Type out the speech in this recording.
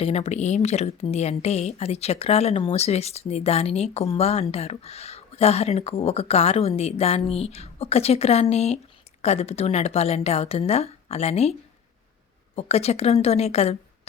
జరిగినప్పుడు ఏం జరుగుతుంది అంటే అది చక్రాలను మూసివేస్తుంది. దానినే కుంభ అంటారు. ఉదాహరణకు ఒక కారు ఉంది. దాన్ని ఒక చక్రాన్నే కదుపుతూ నడపాలంటే అవుతుందా? అలానే ఒక్క చక్రంతోనే కదుపుతూ.